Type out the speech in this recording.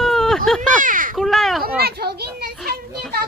엄마! 골라요. 엄마 저기 있는 생쥐가.